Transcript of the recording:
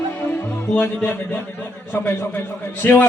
બુવાજી, 2 minute સમય સેવા.